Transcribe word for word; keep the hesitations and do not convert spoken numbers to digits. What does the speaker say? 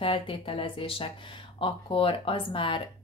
Feltételezések, akkor az már